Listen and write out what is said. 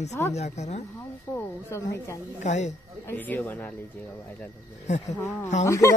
समझा कर। हाँ? हमको सब नहीं चाहिए। काहे? वीडियो बना लीजिएगा, वायरल हो जाएगा। हाँ। हाँ, उनके।